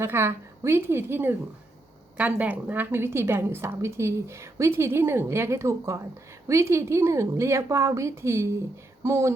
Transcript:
นะคะ วิธีที่ 1 การแบ่งนะ มีวิธีแบ่งอยู่ 3 วิธี วิธีที่ 1 เรียกให้ถูกก่อน วิธีที่ 1 เรียกว่าวิธีมูล